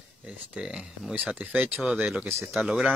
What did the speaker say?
Muy satisfecho de lo que se está logrando.